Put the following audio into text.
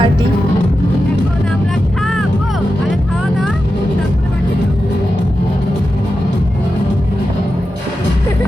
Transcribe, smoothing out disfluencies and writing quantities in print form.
Party. এখন আমরা খাবো, আগে খাওয়া দাওয়া, তারপরে বাকি সব।